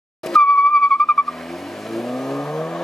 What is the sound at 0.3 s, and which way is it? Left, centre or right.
Vehicle, centre.